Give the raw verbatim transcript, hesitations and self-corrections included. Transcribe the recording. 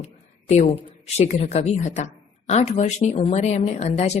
તેઓ શીઘ્ર કવિ હતા. આઠ વર્ષની ઉંમરે એમણે અંદાજે.